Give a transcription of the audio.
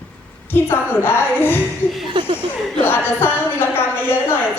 ที่จำหนูได้ หนูอาจจะสร้างวีรกรรมมาเยอะหน่อย